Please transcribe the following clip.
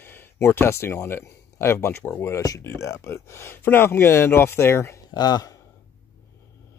More testing on it. I have a bunch more wood. I should do that. But for now, I'm going to end off there.